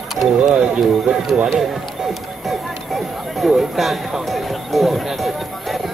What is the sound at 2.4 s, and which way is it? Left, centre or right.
Speech, centre.